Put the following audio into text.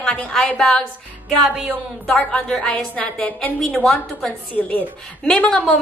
Ating eye bags, grabe yung dark under eyes natin, and we want to conceal it. May mga